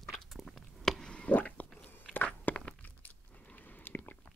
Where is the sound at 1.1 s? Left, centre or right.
Left.